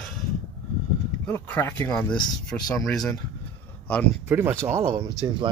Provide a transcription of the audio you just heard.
A little cracking on this for some reason, on pretty much all of them, it seems like.